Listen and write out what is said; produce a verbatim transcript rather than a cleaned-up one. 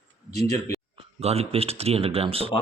Ginger paste. Garlic paste three hundred grams.